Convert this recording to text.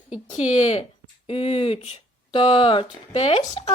2, 3, 4, 5,